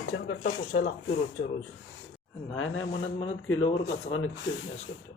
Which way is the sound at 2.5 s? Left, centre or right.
Left.